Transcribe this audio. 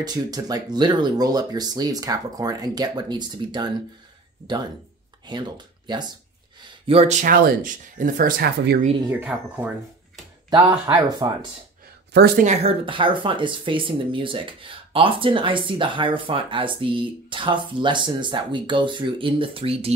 To like literally roll up your sleeves, Capricorn, and get what needs to be done, done, handled. Yes? Your challenge in the first half of your reading here, Capricorn, the Hierophant. First thing I heard with the Hierophant is facing the music. Often I see the Hierophant as the tough lessons that we go through in the 3D.